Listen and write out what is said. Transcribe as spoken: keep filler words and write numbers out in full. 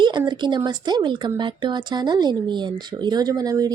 అందరికీ నమస్తే, welcome back to our channel. నేను మీ అన్షు. ఈరోజు మన వీడియో.